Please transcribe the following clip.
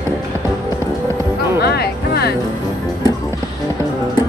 Oh my, come on.